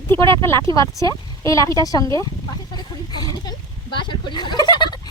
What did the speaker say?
করে একটা লাঠি বাঁধছে এই লাঠিটার সঙ্গে। বাঁশের সাথে খড়ির কম্বিনেশন, বাঁশ আর খড়ি।